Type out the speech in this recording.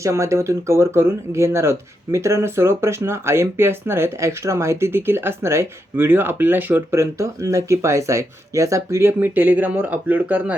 माध्यमातून कव्हर करून घेणार आहोत. मित्रांनो, सर्व प्रश्न IMP असणार आहेत, एक्स्ट्रा माहिती देखील असणार आहे. व्हिडिओ आपल्याला शेवटपर्यंत नक्की पाहायचा आहे. याचा PDF मी टेलिग्रामवर अपलोड करणार.